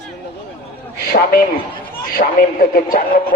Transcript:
শামীম, শামীম থেকে 4 নম্বর।